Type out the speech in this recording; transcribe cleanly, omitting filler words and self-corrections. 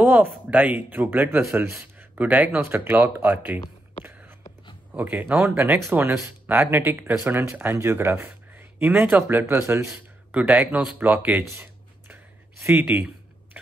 Flow of dye through blood vessels to diagnose the clogged artery. Okay, now the next one is magnetic resonance angiograph. Image of blood vessels to diagnose blockage. CT.